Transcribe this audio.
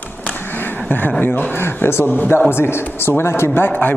You know, so that was it. So when I came back, I